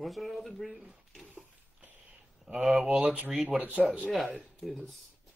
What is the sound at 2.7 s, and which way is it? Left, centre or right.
Speech, centre.